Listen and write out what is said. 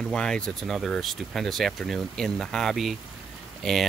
Wise, it's another stupendous afternoon in the hobby. And